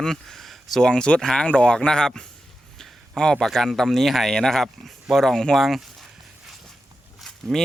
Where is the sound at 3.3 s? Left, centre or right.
Centre.